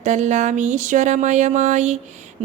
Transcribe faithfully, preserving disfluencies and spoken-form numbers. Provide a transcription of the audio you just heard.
ജഗത്തെല്ലാം ഈശ്വരമയമായി.